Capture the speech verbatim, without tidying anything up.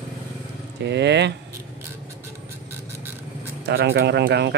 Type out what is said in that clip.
Oke, kita renggang-renggangkan.